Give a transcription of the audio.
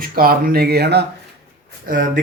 کارن نیگے، ہنا۔